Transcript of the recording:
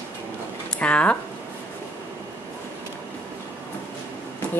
好。